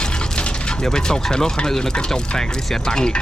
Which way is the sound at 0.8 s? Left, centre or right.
Centre.